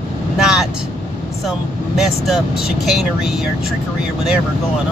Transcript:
Not some messed up chicanery or trickery or whatever going